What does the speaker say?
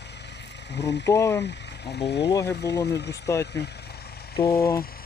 ґрунтовим, або вологи було недостатньо, то